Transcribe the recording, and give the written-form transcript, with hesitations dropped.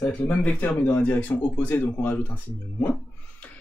Ça va être le même vecteur mais dans la direction opposée, donc on rajoute un signe moins.